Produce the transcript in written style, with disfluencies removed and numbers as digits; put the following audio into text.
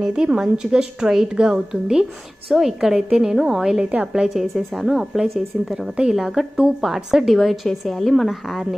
అనేది మంచిగా స్ట్రైట్గా అవుతుంది. సో ఇక్కడైతే నేను ఆయిల్ అయితే అప్లై చేసేసాను. అప్లై చేసిన తర్వాత ఇలాగ 2 పార్ట్స్ డివైడ్ చేసేయాలి మన హెయిర్ని.